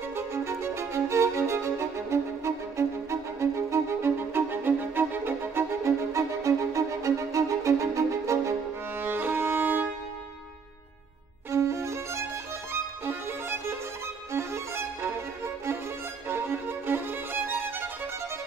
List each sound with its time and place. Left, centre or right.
0.1 s music: right
9.0 s music: right
11.5 s violin: right
13.0 s music: right
14.3 s violin: right
16.3 s music: right